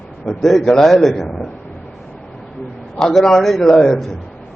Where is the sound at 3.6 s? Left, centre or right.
Centre.